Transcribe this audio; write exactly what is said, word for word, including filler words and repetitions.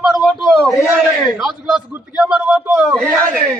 మన ఓటు, గాజు గ్లాస్ గుర్తుకే మన ఓటు.